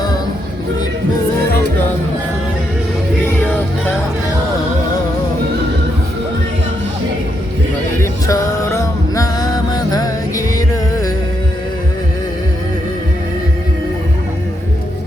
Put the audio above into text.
우리 부르던 기억하며 그림처럼 나만 하기를.